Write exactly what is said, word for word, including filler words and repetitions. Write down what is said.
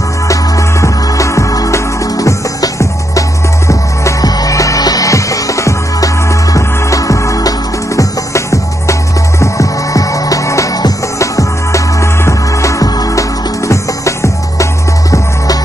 (no speech)